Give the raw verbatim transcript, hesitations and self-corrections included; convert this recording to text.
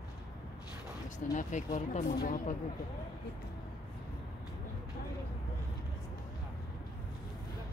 Basta na kay kwarta, magwapa gud ka.